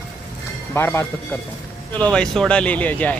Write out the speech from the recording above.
बार बात करता हूँ. चलो भाई, सोडा ले लिया जाए.